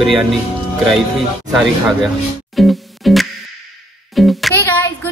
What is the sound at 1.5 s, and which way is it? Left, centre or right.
Music, centre.